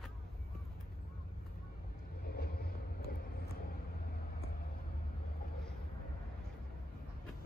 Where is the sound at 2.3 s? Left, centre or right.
Left.